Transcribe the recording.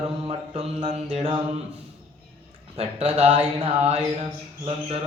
மட்டும் தந்திடும் பெற்றதாயின ஆயினும்.